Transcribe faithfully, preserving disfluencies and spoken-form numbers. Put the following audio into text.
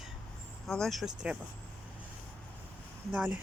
Але щось треба. Далі.